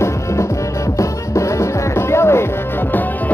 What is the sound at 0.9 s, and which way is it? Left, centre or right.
Music, left.